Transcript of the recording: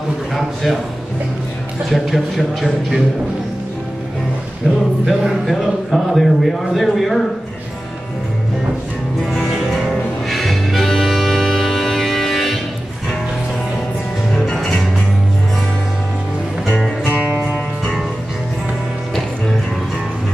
Over how to sound. Check, check, check, check, check. Hello, hello, hello. Ah, there we are, there we are.